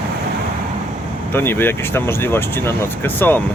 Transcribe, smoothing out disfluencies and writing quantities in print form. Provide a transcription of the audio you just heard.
To niby jakieś tam możliwości na nockę są.